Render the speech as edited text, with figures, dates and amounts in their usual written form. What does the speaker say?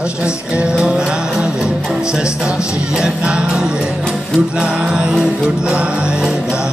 Českého ráje, cesta příjemná je, dudlaj, dudlaj, daj.